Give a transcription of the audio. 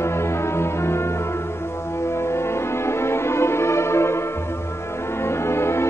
(no speech)